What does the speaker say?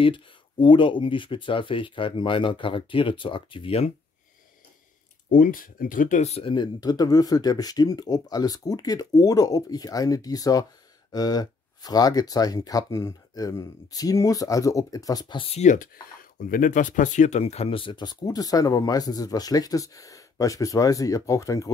Geht oder um die Spezialfähigkeiten meiner Charaktere zu aktivieren. Und ein dritter Würfel, der bestimmt, ob alles gut geht oder ob ich eine dieser Fragezeichenkarten ziehen muss, also ob etwas passiert. Und wenn etwas passiert, dann kann das etwas Gutes sein, aber meistens etwas Schlechtes. Beispielsweise, ihr braucht ein